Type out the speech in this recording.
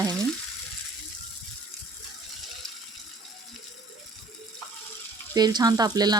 आहे मी. तेल छान तापलेलं.